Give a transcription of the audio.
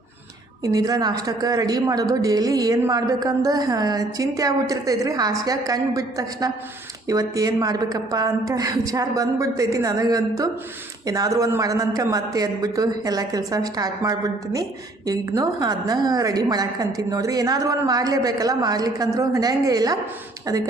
ಇನ್ನಿದ್ರ ನಾಷ್ಟಕ್ಕೆ ರೆಡಿ ಮಾಡೋದು. ಡೈಲಿ ಏನು ಮಾಡ್ಬೇಕಂದು ಚಿಂತೆ ಆಗ್ಬಿಟ್ಟಿರ್ತೈತೆ ರೀ. ಹಾಸಿಗ್ಯಾಗ ಕಣ್ಣು ಬಿಟ್ಟ ತಕ್ಷಣ ಇವತ್ತು ಏನು ಮಾಡಬೇಕಪ್ಪ ಅಂತ ವಿಚಾರ ಬಂದ್ಬಿಡ್ತೈತಿ ನನಗಂತೂ. ಏನಾದರೂ ಒಂದು ಮಾಡೋಣ ಅಂತ ಮತ್ತೆ ಎದ್ಬಿಟ್ಟು ಎಲ್ಲ ಕೆಲಸ ಸ್ಟಾರ್ಟ್ ಮಾಡಿಬಿಡ್ತೀನಿ. ಈಗನೂ ಅದನ್ನ ರೆಡಿ ಮಾಡಕ್ಕಂತೀನಿ ನೋಡಿರಿ. ಏನಾದರೂ ಒಂದು ಮಾಡಲೇಬೇಕಲ್ಲ, ಮಾಡ್ಲಿಕ್ಕಂದ್ರೂ ನಡೆಯಂಗೆ ಇಲ್ಲ. ಅದಕ್ಕೆ.